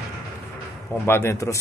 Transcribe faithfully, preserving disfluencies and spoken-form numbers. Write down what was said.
Pombado entrou.